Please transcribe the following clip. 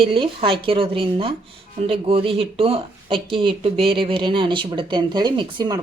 ಇಲ್ಲಿ ಹಾಕಿರೋದ್ರಿಂದ, ಅಂದರೆ ಗೋಧಿ ಹಿಟ್ಟು ಅಕ್ಕಿ ಹಿಟ್ಟು ಬೇರೆ ಬೇರೆನೇ ಅನಿಸಿಬಿಡುತ್ತೆ ಅಂಥೇಳಿ ಮಿಕ್ಸಿ.